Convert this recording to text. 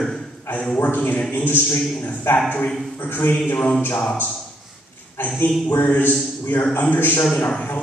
Either working in an industry, in a factory, or creating their own jobs. I think whereas we are underserved in our health.